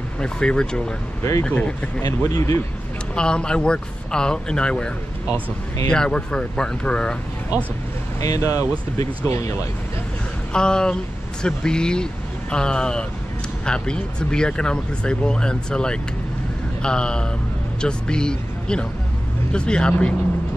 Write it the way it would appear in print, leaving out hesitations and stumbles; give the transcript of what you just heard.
My favorite jeweler. Very cool. And what do you do? I work in eyewear. Awesome. And yeah, I work for Barton Perreira. Awesome. And what's the biggest goal in your life? To be happy, to be economically stable, and to like just be, you know, just be happy.